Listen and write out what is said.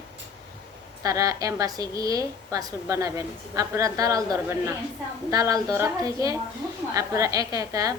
তারা এম্বাসি গিয়ে পাসপোর্ট বানাবেন। আপনারা দালাল ধরবেন না। দালাল ধরার থেকে আপনারা একা একা।